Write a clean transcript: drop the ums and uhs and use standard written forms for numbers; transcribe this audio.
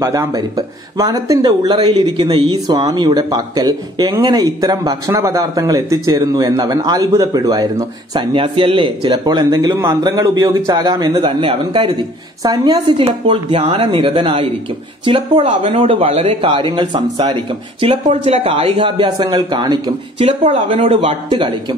ബദാം പരിപ്പ്. വനത്തിന്റെ ഉള്ളറയിലിരിക്കുന്ന ഈ സ്വാമിയുടെ പക്കൽ എങ്ങനെ ഇത്തരം ഭക്ഷണ പദാർത്ഥങ്ങൾ എത്തിച്ചേരുന്നു എന്നവൻ അത്ഭുതപ്പെടുമായിരുന്നു. സന്യാസിയല്ലേ, ചിലപ്പോൾ എന്തെങ്കിലും മന്ത്രങ്ങൾ ഉപയോഗിച്ചാകാം എന്ന് തന്നെ അവൻ കരുതി. സന്യാസി ചിലപ്പോൾ ധ്യാനനിരതനായിരിക്കും, ചിലപ്പോൾ അവനോട് വളരെ കാര്യങ്ങൾ സംസാരിക്കും, ചിലപ്പോൾ ചില കായികാഭ്യാസങ്ങൾ കാണിക്കും, ചിലപ്പോൾ അവനോട് വട്ട് കളിക്കും.